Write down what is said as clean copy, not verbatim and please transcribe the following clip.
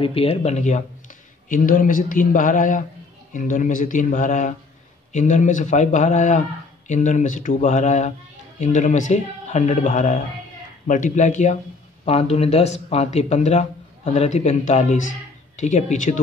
भी पेयर बन गया। इन दोनों में से 3 बाहर आया, इन दोनों में से 3 बाहर आया, इन दोनों में से 5 बाहर आया, इन दोनों में से 2 बाहर आया, इन दोनों में से 100 बाहर आया। मल्टीप्लाई किया, 5 दूनी 10, 5 3 15, 15 3 45, ठीक है, पीछे 2।